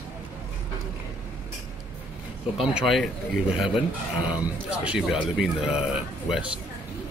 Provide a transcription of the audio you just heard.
So come try it if you haven't, especially if you are living in the West.